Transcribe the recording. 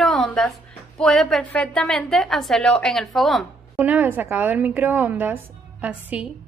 Microondas, puede perfectamente hacerlo en el fogón. Una vez sacado del microondas, así.